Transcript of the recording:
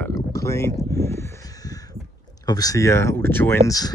A little clean. Obviously, all the joins.